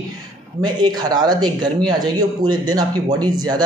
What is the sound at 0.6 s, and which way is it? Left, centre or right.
Speech, centre.